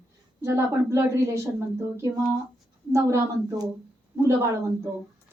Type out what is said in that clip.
ज्याला आपण blood relation म्हणतो किंवा नवरा म्हणतो, मुलं बाळ म्हणतो.